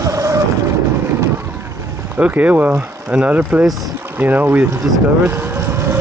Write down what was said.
Okay, well, another place, you know, we discovered.